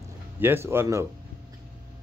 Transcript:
Yes or no?